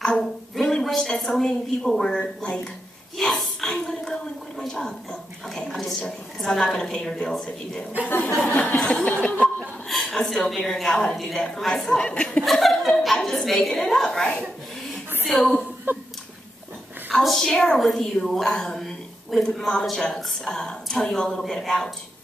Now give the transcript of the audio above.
I really wish that so many people were like, yes, I'm going to go and quit my job. No, okay, I'm just joking, because I'm not going to pay your bills if you do. I'm still figuring out how to do that for myself. I'm just making it up, right? So I'll share with you, with Mama Jugs, tell you a little bit about